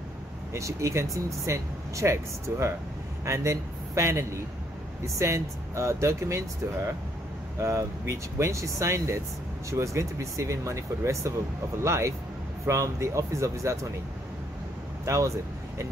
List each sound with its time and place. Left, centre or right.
0.5 s a man's voice: right
15.0 s speech: right